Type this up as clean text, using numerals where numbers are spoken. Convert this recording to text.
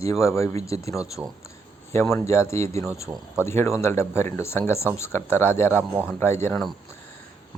జీవ వైవిధ్య దినోత్సవం. యెమన్ జాతీయ దినోత్సవం. 1772 సంఘ సంస్కర్త రాజా రామ్మోహన్ రాయ్ జననం.